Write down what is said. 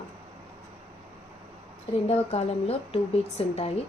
రెండవ కాలంలో 2 బీడ్స్ ఉంటాయి.